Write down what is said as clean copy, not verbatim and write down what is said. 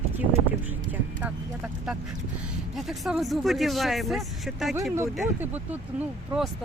Втілити в життя. Так, я так само думаю, що це Сподіваємось, що так і буде. повинно бути, бо тут ну просто.